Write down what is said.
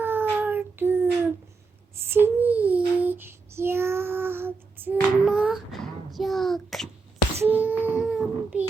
Gördüm seni, yaktım ah yaktım.